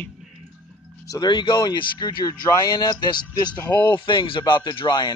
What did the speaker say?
So there you go, and you screwed your dry end up. This whole thing's about the dry end.